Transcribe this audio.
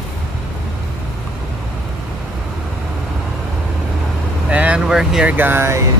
And we're here, guys.